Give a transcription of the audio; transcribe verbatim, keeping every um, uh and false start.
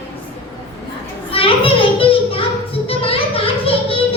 மரத்தை வெட்டிவிட்டால் சுத்தமான காற்று எங்கிருந்து?